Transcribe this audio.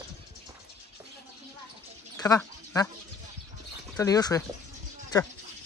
开饭，来，这里有水，这。